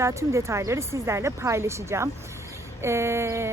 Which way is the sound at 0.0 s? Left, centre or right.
Centre.